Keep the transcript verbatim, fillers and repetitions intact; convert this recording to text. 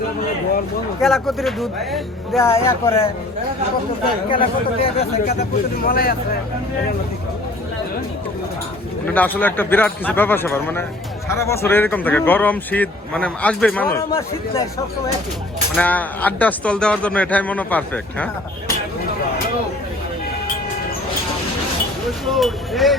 কেলা কতরি দুধ দেয়া ইয়া করে, কত কেলা কত দেয়া গেছে, কেলা কতরি মলাই আছে। এটা আসলে একটা বিরাট কিছু ব্যাপার স্যাপার, মানে সারা বছর এরকম থাকে, গরম শীত মানে আসবেই মানুষ। গরম আর শীত নাই, সবসময় একই। মানে আড্ডা স্থল দেওয়ার জন্য এটাই মনে পারফেক্ট। হ্যাঁ।